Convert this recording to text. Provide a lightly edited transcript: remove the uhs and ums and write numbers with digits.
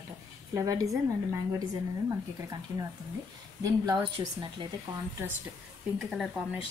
Flower design and mango design అనేది మనకి ఇక్కడ కంటిన్యూ అవుతుంది. దీని బ్లౌజ్ చూసినట్లయితే contrast pink colour combination.